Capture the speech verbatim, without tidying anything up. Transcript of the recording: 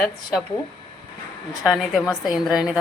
Shampoo छान इथे मस्त इंद्रायणी.